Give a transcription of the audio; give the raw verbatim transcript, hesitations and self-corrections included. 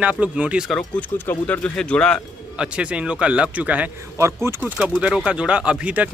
आप लोग नोटिस करो, कुछ कुछ कबूतर जो है जोड़ा अच्छे से इन लोग का लग चुका है और कुछ कुछ कबूतरों का जोड़ा अभी तक।